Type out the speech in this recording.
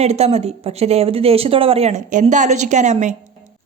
എടുത്താൽ മതി. പക്ഷെ രേവതി ദേഷ്യത്തോടെ പറയാണ്, എന്താ ആലോചിക്കാനാ അമ്മേ?